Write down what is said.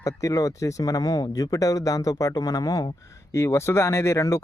పత్తిలో వచ్చేసి మనము జూపిటర్, దాంతోపాటు మనము ఈ వసుధ అనేది రెండు.